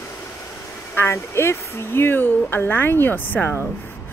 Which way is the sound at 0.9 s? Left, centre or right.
Left.